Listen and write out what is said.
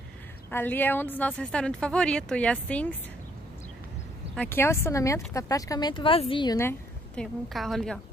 Ali é um dos nossos restaurantes favoritos, Yassins. Aqui é um estacionamento que tá praticamente vazio, né? Tem um carro ali, ó.